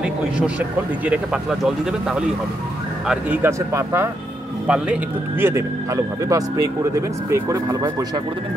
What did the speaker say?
ওই সর্ষের খোল ভিজিয়ে রেখে পাতলা জল দিয়ে দেবেন, তাহলেই হবে। আর এই গাছের পাতা পারলে একটু ধুয়ে দেবেন ভালোভাবে, বা স্প্রে করে দেবেন, স্প্রে করে ভালোভাবে পরিষ্কার করে দেবেন।